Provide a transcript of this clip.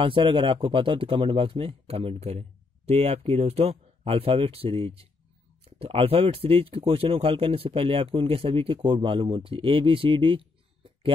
Answer अगर आपको पता हो तो कमेंट बॉक्स में कमेंट करें। तो ये आपकी दोस्तों अल्फ़ाबेट सीरीज। तो अल्फ़ाबेट सीरीज के क्वेश्चन को हल करने से पहले आपको उनके सभी के कोड मालूम होने चाहिए। ABCD के।